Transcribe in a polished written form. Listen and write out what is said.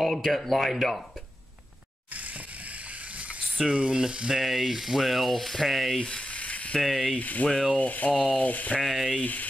All get lined up. Soon they will pay. They will all pay.